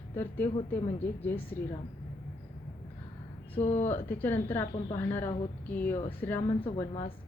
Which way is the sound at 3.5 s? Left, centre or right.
Left.